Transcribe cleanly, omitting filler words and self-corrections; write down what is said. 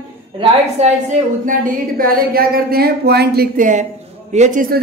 Right side से उतना digit पहले क्या करते हैं, पॉइंट लिखते हैं। ये चीज तो।